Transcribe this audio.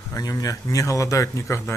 Они у меня не голодают никогда.